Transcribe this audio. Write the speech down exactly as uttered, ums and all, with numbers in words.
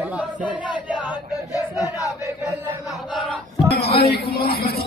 السلام عليكم ورحمة.